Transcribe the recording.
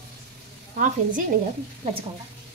1/2 inch நீங்கள் வச்சுக்கோங்க.